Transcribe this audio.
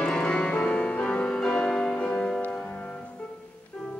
(no speech)